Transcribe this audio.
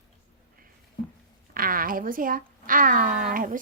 아, 해보세요. 아, 해보세요.